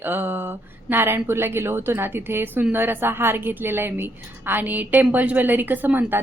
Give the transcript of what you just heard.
नारायणपूरला गेलो होतो ना, तिथे सुंदर असा हार घेतलेला आहे मी. आणि टेम्पल ज्वेलरी कसं म्हणतात.